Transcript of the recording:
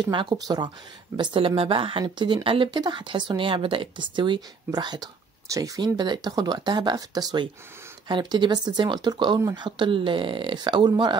معاكم بسرعة، بس لما بقى هنبتدي نقلب كده هتحسوا ان هي بدأت تستوي براحتها. شايفين بدأت تاخد وقتها بقى في التسوية. هنبتدي بس زي ما قلت لكم أول ما نحط في أول مرة.